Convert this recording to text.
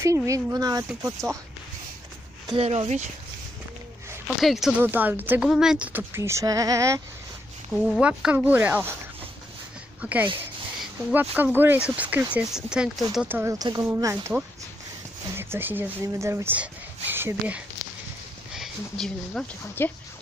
Filmik, bo nawet to po co tyle robić. Okej, kto dodał do tego momentu, to pisze łapka w górę, o. Okej. Łapka w górę i subskrypcja jest ten, kto dotarł do tego momentu. Jak ktoś idzie, to nie będę robić z siebie dziwnego, czekajcie.